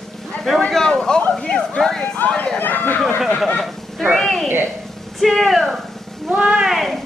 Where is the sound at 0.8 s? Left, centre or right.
Centre.